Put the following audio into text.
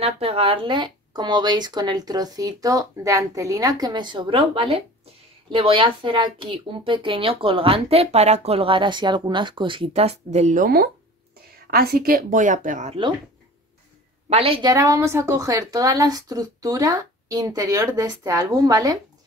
A pegarle, como veis, con el trocito de antelina que me sobró, ¿vale? Le voy a hacer aquí un pequeño colgante para colgar así algunas cositas del lomo. Así que voy a pegarlo, ¿vale? Y ahora vamos a coger toda la estructura interior de este álbum, ¿vale?